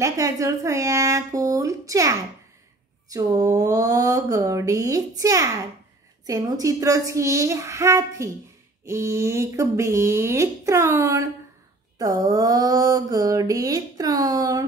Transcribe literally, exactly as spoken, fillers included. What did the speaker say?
ગાજર થયા કુલ ચાર. ચોગડે ચાર. શેનું ચિત્ર છે? હાથી. એક, બે, ત્રણ. તગડે ત્રણ.